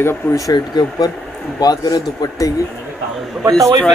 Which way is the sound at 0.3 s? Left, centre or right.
Left.